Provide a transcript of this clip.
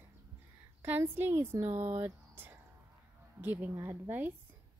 Counseling is not giving advice.